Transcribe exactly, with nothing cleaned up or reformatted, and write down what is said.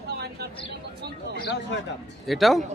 এটাও?